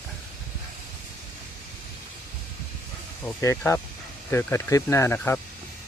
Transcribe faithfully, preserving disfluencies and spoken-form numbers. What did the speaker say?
โอเคครับ เจอกันคลิปหน้านะครับ